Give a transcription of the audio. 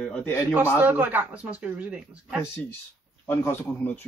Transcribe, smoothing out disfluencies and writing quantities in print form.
Og det er de jo meget Godt sted at gå i gang, hvis man skal øve sit engelsk. Ja. Præcis. Og den koster kun 120.